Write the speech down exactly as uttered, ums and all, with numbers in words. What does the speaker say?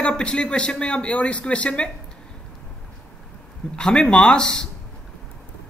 पिछले क्वेश्चन में अब और इस क्वेश्चन में हमें मास।